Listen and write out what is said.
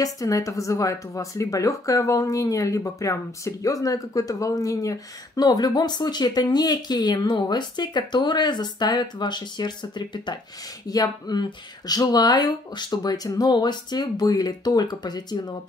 Естественно, это вызывает у вас либо легкое волнение, либо прям серьезное какое-то волнение. Но в любом случае это некие новости, которые заставят ваше сердце трепетать. Я желаю, чтобы эти новости были только позитивного.